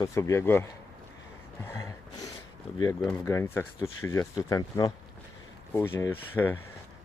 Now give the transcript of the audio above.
To, co biegłem, to biegłem w granicach 130 tętno. Później już.